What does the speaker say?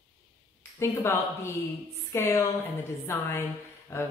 Think about the scale and the design of